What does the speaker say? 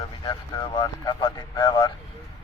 Mide fıtığı var, hepatit B var.